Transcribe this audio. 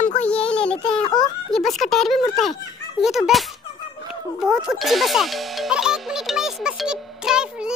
हमको ये ही ले लेते हैं। ओ ये बस का टायर भी मुड़ता है, ये तो बस बहुत ऊंची बस है। अरे एक मिनट, मैं इस बस की ड्राइव।